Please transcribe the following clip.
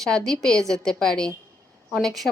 স্বাদই পেয়ে যেতে পারি। অনেক সময়।